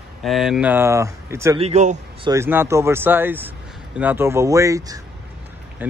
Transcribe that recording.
And it's illegal, so it's not oversized, it's not overweight, and